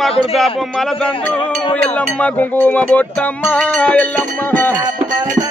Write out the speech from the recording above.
కుర్తా బొమ్మల సందు ఎల్లమ్మ కుంకుమ బొట్టమ్మ ఎల్లమ్మ.